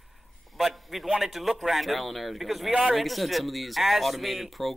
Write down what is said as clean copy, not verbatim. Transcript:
But we'd want it to look random Trial and error is going to matter. because we are Like I said, some of these automated programs.